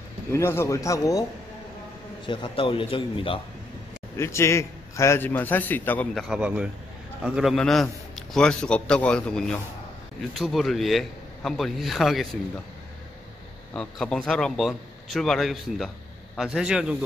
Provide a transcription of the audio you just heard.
요 녀석을 타고 제가 갔다 올 예정입니다. 일찍 가야지만 살 수 있다고 합니다, 가방을. 안 그러면은 구할 수가 없다고 하더군요. 유튜브를 위해 한번 희생하겠습니다. 가방 사러 한번 출발하겠습니다. 한 3시간 정도.